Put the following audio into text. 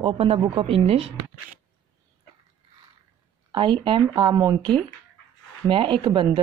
Open the book of English. I am a monkey. میں اک بندر۔